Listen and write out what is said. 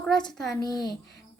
ราชธานี